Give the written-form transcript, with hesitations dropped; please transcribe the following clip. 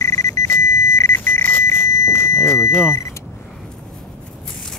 There we go.